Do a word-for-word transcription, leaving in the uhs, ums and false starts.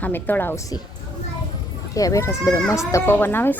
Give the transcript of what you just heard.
સામે તળાવ છે, ત્યાં બેઠા છે બધા. મસ્ત પવન આવે છે.